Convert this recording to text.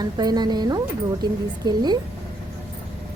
దానిపైన నేను రోటీని తీసుకెళ్ళి.